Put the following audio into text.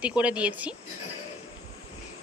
করে দিয়েছি।